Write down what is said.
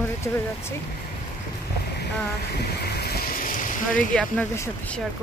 ঘরে চলে যাচ্ছি। ঘরে গিয়ে আপনাদের সাথে শেয়ার।